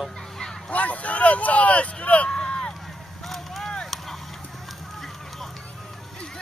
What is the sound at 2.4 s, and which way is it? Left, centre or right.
Run, left.